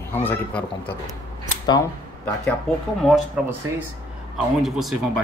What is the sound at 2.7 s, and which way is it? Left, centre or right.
Speech, centre.